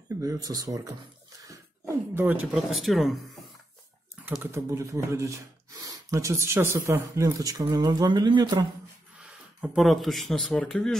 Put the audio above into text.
И дается сварка. Ну, давайте протестируем, как это будет выглядеть. Значит, сейчас эта ленточка у меня 0,2 мм. Аппарат точечной сварки вижу.